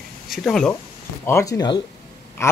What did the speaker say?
সেটা হলো অরিজিনাল।